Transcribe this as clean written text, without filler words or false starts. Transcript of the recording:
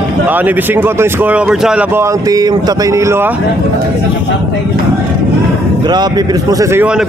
9-5 itong score over sa labaw ang team Tatay Nilo ha. Grabe, pinuspose sa iyo.